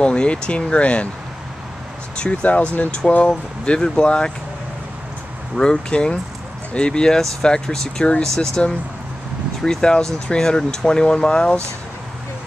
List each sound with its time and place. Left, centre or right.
0.0 s speech: left
2.1 s speech: left
5.6 s speech: centre